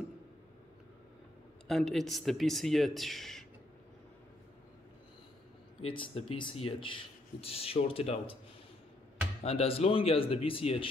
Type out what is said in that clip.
And it's the BCH. It's the BCH. It's shorted out. And as long as the BCH